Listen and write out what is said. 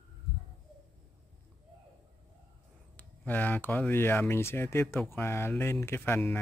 Và có gì mình sẽ tiếp tục lên cái phần.